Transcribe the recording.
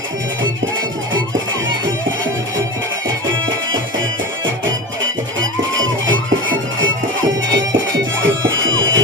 (no speech)